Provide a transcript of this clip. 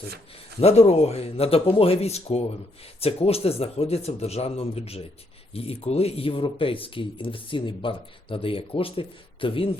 На дороги, на допомоги військовим. Це кошти знаходяться в державному бюджеті. І коли Європейський інвестиційний банк надає кошти, то він